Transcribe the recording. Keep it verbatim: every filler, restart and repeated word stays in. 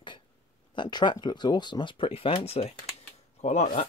That track looks awesome. That's pretty fancy. Quite like that.